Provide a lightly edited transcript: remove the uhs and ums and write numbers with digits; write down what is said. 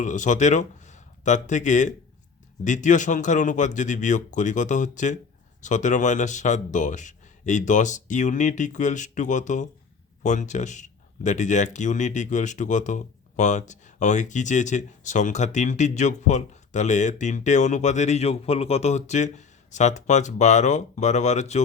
17, তার থেকে দ্বিতীয় সংখ্যার অনুপাত যদি বিয়োগ করি কত হচ্ছে? 17 মাইনাস 7 10। এই 10 unit equals to কত? 50। That is 1 unit equals to কত? 5। আমাকে কি চেয়েছে? সংখ্যা তিনটির যোগফল। তাহলে তিনটে অনুপাতেরই যোগফল কত হচ্ছে? 7 5 12, 12 12।